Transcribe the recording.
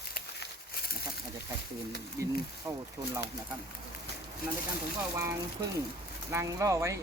นะครับ อาจจะแตกตื่นบินเข้าชนเรานะครับ ขณะเดียวกันผมก็วางผึ้งรังล่อไว้